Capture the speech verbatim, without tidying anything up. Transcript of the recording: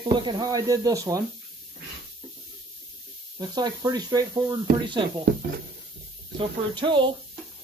A look at how I did this one. Looks like pretty straightforward and pretty simple. So for a tool,